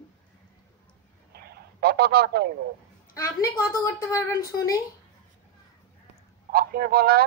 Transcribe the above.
কত খরচ হইব? আপনি কত করতে পারবেন শুনি? আপনি বলেন।